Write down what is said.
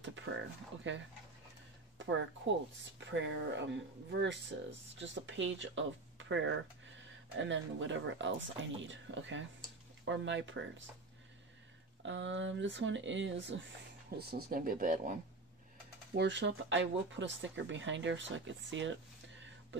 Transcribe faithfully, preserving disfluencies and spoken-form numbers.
To prayer, okay? Prayer quotes, prayer um, verses, just a page of prayer, and then whatever else I need, okay? Or my prayers. Um, this one is, this one's gonna be a bad one. Worship. I will put a sticker behind her so I could see it. But